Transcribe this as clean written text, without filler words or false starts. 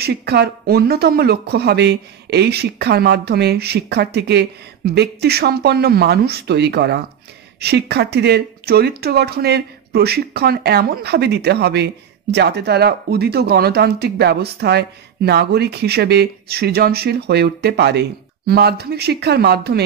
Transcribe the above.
শিক্ষার অন্যতম লক্ষ্য হবে এই শিক্ষার মাধ্যমে শিক্ষার্থীকে ব্যক্তিসম্পন্ন মানুষ তৈরি করা। শিক্ষার্থীদের চরিত্র গঠনের প্রশিক্ষণ এমনভাবে দিতে হবে যাতে তারা উদিত গণতান্ত্রিক ব্যবস্থায় নাগরিক হিসেবে সৃজনশীল হয়ে উঠতে পারে। মাধ্যমিক শিক্ষার মাধ্যমে।